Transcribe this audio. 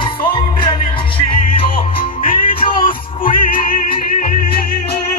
Un relinchido y nos fuimos.